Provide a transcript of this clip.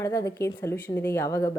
ಮಾಡಿದ್ರೆ ಅದಕ್ಕೇನು ಸೊಲ್ಯೂಷನ್ ಇದೆ, ಯಾವಾಗ.